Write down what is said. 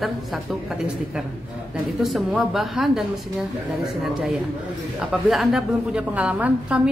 Satu cutting stiker. Dan itu semua bahan dan mesinnya dari Sinarjaya. Apabila Anda belum punya pengalaman, kami